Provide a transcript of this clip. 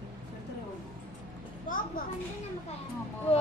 పండు నిమ్మకాయ.